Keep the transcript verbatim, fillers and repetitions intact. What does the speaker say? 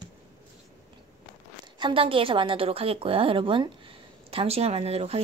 삼 단계에서 만나도록 하겠고요. 여러분, 다음 시간 만나도록 하겠습니다.